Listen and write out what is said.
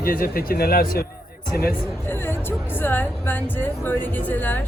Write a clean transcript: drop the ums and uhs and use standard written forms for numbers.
Gece peki neler söyleyeceksiniz? Evet, çok güzel bence böyle geceler.